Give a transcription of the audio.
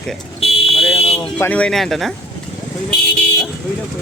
Okay, మరి ఏమైనా పని పోయినాయంటనా?